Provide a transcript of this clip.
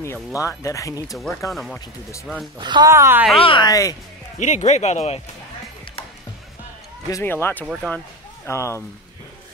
Me a lot that I need to work on. I'm watching through this run. Hi! Hi! You did great, by the way. Gives me a lot to work on.